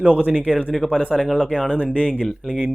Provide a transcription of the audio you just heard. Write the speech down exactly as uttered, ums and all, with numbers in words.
ലോകത്തിന് കേരളത്തിന്റെയൊക്കെ പല സ്ഥലങ്ങളിലൊക്കെ ആണെന്നുണ്ടെങ്കിൽ, അല്ലെങ്കിൽ.